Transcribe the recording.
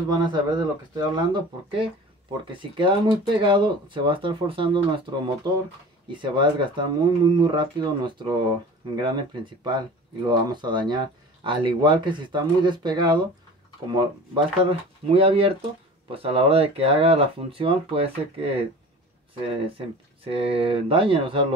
Van a saber de lo que estoy hablando. ¿Por qué? Porque si queda muy pegado, se va a estar forzando nuestro motor y se va a desgastar muy, muy, muy rápido nuestro engrane principal y lo vamos a dañar. Al igual que si está muy despegado, como va a estar muy abierto, pues a la hora de que haga la función puede ser que se dañen, o sea,